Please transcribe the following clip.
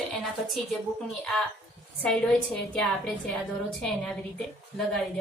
એના પછી જે બુકની આ સાઈડ હોય છે ત્યાં આપણે જે આ દોરો છે એને આવી રીતે લગાવી દેવાનો.